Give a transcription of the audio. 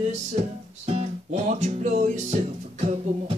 Won't you blow yourself a couple more?